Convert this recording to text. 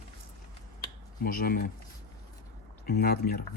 Możemy nadmiar.